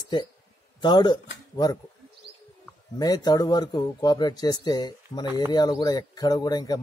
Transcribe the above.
Third వరకు, మే 3 వరకు cooperate చేస్తే మన ఏరియాలో కూడా ఎక్కడ కూడా ఇంకా.